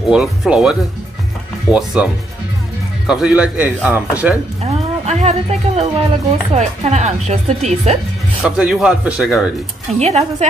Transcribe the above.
All floured. Awesome. Kavita, you like fish egg? I had it like a little while ago, so I'm kind of anxious to taste it. Kavita, you had fish egg already. Yeah, that's what I say.